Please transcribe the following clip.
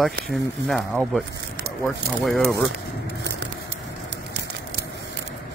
Selection now, but if I work my way over.